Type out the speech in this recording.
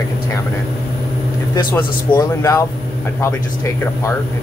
Contaminant. If this was a Sporlan valve, I'd probably just take it apart and